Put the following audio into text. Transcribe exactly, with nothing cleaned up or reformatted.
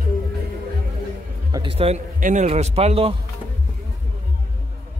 Aquí están en el respaldo.